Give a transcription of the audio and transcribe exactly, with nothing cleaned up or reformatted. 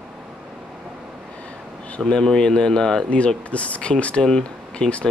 So memory, and then uh, these are this is Kingston, Kingston.